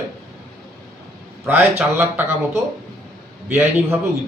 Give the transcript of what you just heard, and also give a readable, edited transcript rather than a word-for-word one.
প্রায় 4 লাখ টাকা মতো বেআইনিভাবে।